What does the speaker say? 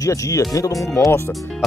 Dia a dia, que nem todo mundo mostra.